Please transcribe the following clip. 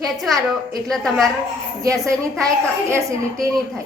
ખેંચવાનો, એટલે તમારે ગેસ નહીં થાય કે એસિડિટી નહીં થાય.